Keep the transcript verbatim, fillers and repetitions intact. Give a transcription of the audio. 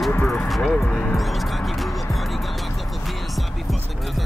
River Flowing.